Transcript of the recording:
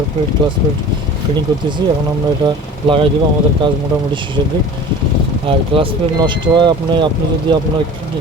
Plate, clutch plate fitting করতেছি। এখন আমরা এটা লাগাই দিব। আমাদের কাজ মোটামুটি শেষের দিক। আর ক্লাচ প্লেট নষ্ট হয় আপনি যদি আপনার